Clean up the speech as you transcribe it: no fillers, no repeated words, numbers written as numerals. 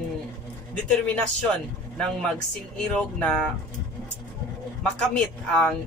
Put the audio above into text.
Determinasyon ng Magsing-irog na makamit ang